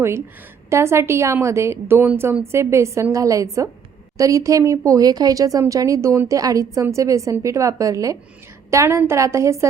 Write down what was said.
होईल. त्यासाठी यामध्ये 2 चमचे बेसन घालायचं. तर इथे मी पोहे खायच्या चमच्याने 2 ते 2.5 चमचे बेसन पीठ वापरले. त्यानंतर आता हे